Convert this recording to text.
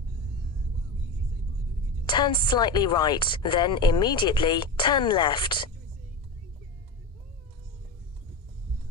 Turn slightly right, then immediately turn left.